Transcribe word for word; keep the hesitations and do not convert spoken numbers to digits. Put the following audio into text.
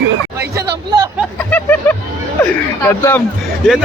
पैसे संपलं. खतम. ये.